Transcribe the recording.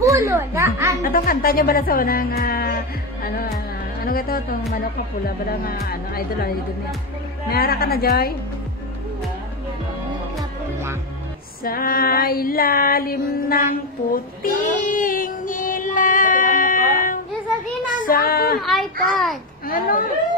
Pulo daan. Atong kanta niyo bala sa una nga ano ito, itong manok nga pula bala nga ano, idol idol niya. May ara ka na, Joy? Pula. Sa ilalim ng puting ilaw. Sa Sa akong iPad. Ano?